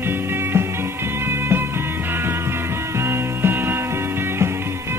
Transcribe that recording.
(no speech)